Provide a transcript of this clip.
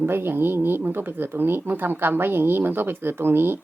ไว้อย่างนี้อย่างนี้มึงต้องไปเกิดตรงนี้ มึงทำกรรมไว้อย่างนี้มึงต้องไปเกิดตรงนี้